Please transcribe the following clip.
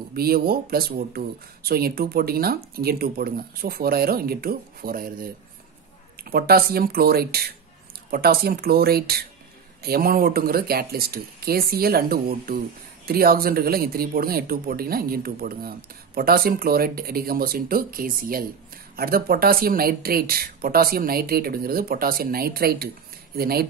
BaO plus O2. So இங்கே 2 போட்டிங்கன்னா இங்கே 2 போடுங்க. ஸோ 4 ஆயிரும், இங்கே 2 4 ஆயிருது. Potassium chloride, potassium chloride MnO2ங்கிறது catalyst. KCl and O2. 3 oxygen இருக்குல்ல, இங்கே 3 போடுங்க, இங்கே 2 போட்டிங்கன்னா இங்கேயும் 2 போடுங்க. Potassium chloride decompose into KCl. அடுத்து potassium nitrate. Potassium nitrate அப்படிங்கிறது பொட்டாசியம் நைட்ரேட், இது.